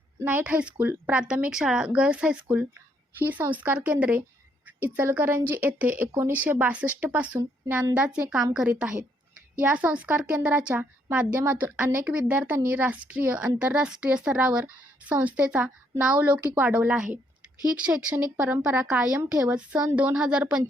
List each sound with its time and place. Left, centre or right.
0.2 s speech: centre